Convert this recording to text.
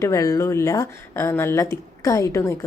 വെള്ളമില്ല, നല്ല തിക്കായിട്ട് നിൽക്കും.